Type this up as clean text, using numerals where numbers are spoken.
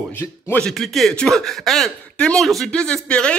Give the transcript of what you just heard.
Moi, j'ai cliqué, tu vois. Eh, tellement je suis désespéré.